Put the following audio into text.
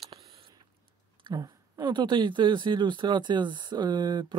No tutaj to jest ilustracja z